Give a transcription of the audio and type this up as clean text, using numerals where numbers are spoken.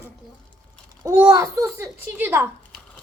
우와, 소스 치즈다.